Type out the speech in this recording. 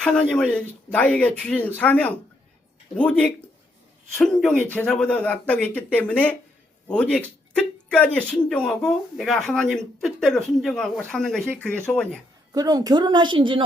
하나님을 나에게 주신 사명, 오직 순종이 제사보다 낫다고 했기 때문에 오직 끝까지 순종하고 내가 하나님 뜻대로 순종하고 사는 것이 그게 소원이야. 그럼 결혼하신 지는